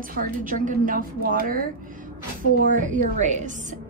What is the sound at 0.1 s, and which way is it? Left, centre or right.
A woman's voice, right.